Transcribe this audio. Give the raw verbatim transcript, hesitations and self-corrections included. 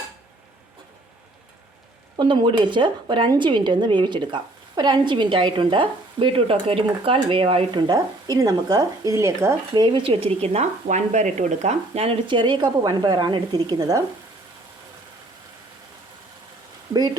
ഒന്ന് മൂടി വെച്ച് ഒരു അഞ്ച് മിനിറ്റ് ഒന്ന് വേവിച്ചെടുക്കാം. ഒരു അഞ്ച് മിനിറ്റ് ആയിട്ടുണ്ട്. ബീട്രൂട്ടൊക്കെ ഒരു മുക്കാൽ വേവായിട്ടുണ്ട്. ഇനി നമുക്ക് ഇതിലേക്ക് വേവിച്ച് വെച്ചിരിക്കുന്ന വൻപയർ ഇട്ട് കൊടുക്കാം. ഞാനൊരു ചെറിയ കപ്പ് വൻപയറാണ് എടുത്തിരിക്കുന്നത്. ബീട്രൂട്ട്.